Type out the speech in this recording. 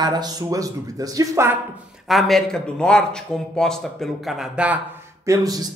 As suas dúvidas. De fato, a América do Norte, composta pelo Canadá, pelos